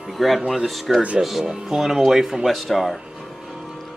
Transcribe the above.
He grabbed one of the Scourges, so cool. Pulling him away from Westar.